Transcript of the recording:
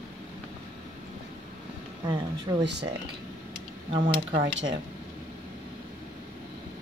I know, it's really sick. I want to cry too.